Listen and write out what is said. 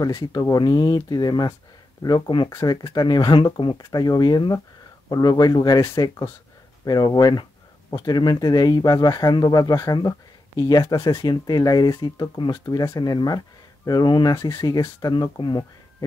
Solecito bonito y demás. Luego como que se ve que está nevando, como que está lloviendo, o luego hay lugares secos. Pero bueno, posteriormente de ahí vas bajando, vas bajando y ya hasta se siente el airecito como si estuvieras en el mar, pero aún así sigue estando como.